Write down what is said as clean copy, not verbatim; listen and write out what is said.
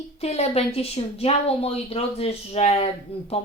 Tyle będzie się działo, moi drodzy, że